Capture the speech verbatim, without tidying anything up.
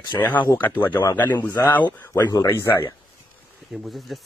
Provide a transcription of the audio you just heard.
Ya haho wakati waja wangale mbuza hao waihunda izaya. Mbuzi.